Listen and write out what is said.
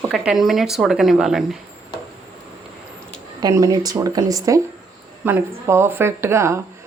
ఒక 10 minutes ఉడకనివ్వాలండి. 10 minutes ఉడకనిస్తే మనకి పర్ఫెక్ట్గా.